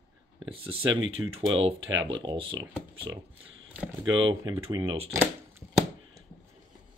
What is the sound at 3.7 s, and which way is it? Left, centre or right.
Speech, centre.